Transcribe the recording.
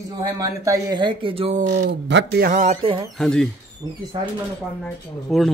जो है मान्यता ये है कि जो भक्त यहाँ आते हैं, हाँ जी, उनकी सारी मनोकामनाएं पूर्ण।